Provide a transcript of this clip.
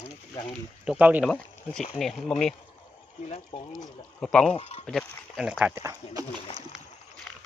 ยังดี ตัวเก่านี่นะมั้งมันสินี่มันบ่มี นี่แหละปองนี่แหละ กระป๋องมันจะอันนั้นขาด เนี่ยน้ำมันเลย